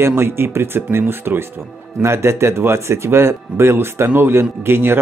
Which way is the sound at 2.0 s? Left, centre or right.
Right.